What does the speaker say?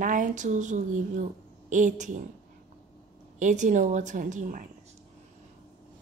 9 twos will give you 18. 18 over 20 minus.